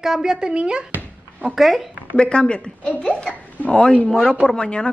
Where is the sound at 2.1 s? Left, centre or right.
Centre.